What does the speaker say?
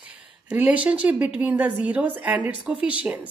Relationship between the zeros and its coefficients.